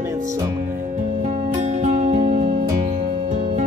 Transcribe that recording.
Midsummer.